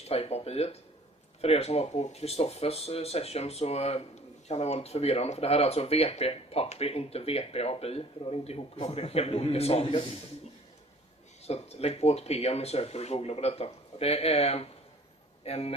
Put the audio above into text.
Type API. För er som var på Kristoffers session så kan det vara lite förvirrande, för det här är alltså WP PAPI, inte WP API. Rör inte ihop dem, det är helt olika saker. Så att lägg på ett P om ni söker och googlar på detta. Det är en